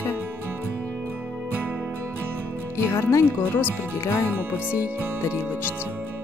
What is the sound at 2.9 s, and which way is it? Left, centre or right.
Speech, left.